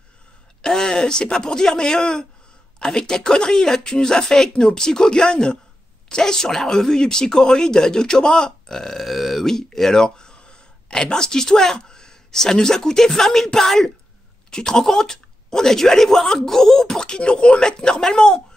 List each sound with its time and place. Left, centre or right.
0.6 s speech: left
9.0 s speech: centre
9.5 s speech: centre
14.5 s speech: left
17.0 s speech: left